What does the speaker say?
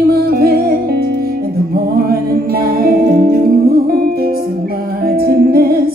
Of it in the morning, night, and noon. St. Martin is.